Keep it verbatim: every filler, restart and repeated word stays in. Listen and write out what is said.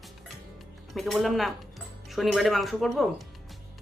মেয়েকে বললাম না শনিবারে মাংস করবো।